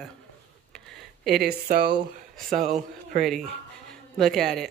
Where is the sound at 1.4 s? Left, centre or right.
Right.